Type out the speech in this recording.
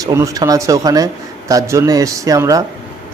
অনুষ্ঠান আছে ওখানে, তার জন্যে এসছি আমরা।